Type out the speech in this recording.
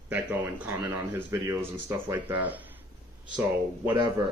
that go and comment on his videos and stuff like that. So whatever.